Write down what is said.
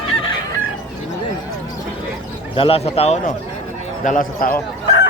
Dala sa tao, no? Dala sa tao.